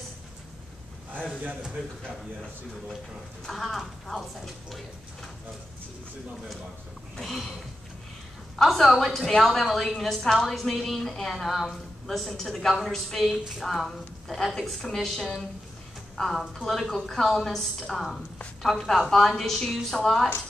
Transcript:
I haven't gotten a paper copy yet. I've seen it electronically. Ah, I'll send it for you. It's in my mailbox. Also, I went to the Alabama League of Municipalities meeting and listened to the governor speak, the Ethics Commission, political columnist talked about bond issues a lot.